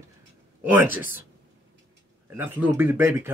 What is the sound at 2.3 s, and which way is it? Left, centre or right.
A man's voice, centre.